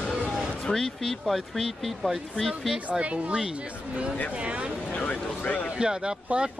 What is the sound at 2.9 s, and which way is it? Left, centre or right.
Speech, right.